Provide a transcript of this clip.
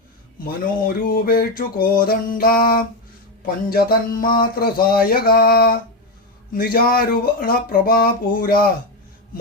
മനോരൂപേഷു കോദണ്ഡ പഞ്ചതന്മാത്ര സായക നിജാരൂപണ പ്രഭാപൂര.